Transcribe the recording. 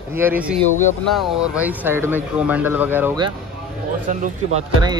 Rear AC हो गया अपना, और भाई साइड में क्रोम हैंडल वगैरह हो गया। और सनरूफ की बात करें,